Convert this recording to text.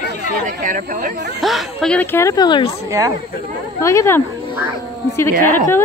See the caterpillars? Look at the caterpillars. Yeah. Look at them. You see the caterpillars?